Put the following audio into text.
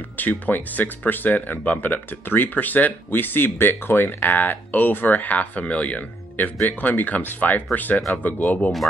2.6% and bump it up to 3%, we see Bitcoin at over 500,000. If Bitcoin becomes 5% of the global